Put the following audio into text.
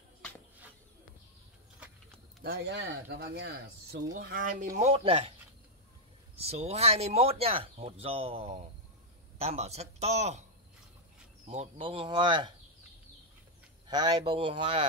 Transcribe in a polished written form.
Đây nhá các bác nhá, số 21 này. Số 21 nhá, một giò tam bảo sắc to, một bông hoa, hai bông hoa.